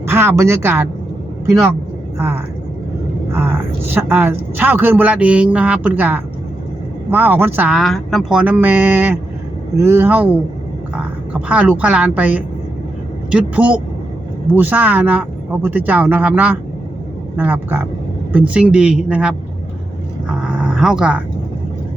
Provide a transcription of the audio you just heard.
ภาพบรรยากาศพี่น้อง ชาวเขื่อนอุบลรัตน์เองนะครับเพิ่นก็ มาออกพรรษานำพ่อนำแม่ หรือเฮา ก็พาลูกพาหลานไป จุดพลุ บูชานะพระพุทธเจ้านะครับเนาะ นะครับ ก็เป็นสิ่งดีนะครับ เฮาก็